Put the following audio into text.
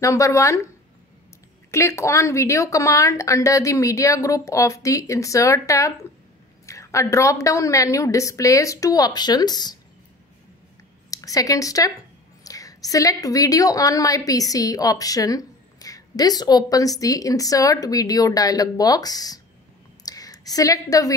Number 1, click on Video command under the media group of the Insert tab. A drop-down menu displays two options. Second step, select Video on my PC option. This opens the Insert Video dialog box. Select the